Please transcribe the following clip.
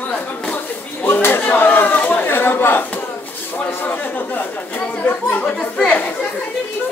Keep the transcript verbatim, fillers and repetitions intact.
Вот это, да, да.